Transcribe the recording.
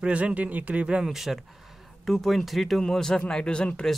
Present in equilibrium mixture. 2.32 moles of nitrogen.